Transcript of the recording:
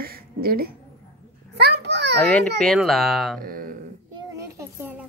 చూడు. అవేంటి పెన్లా?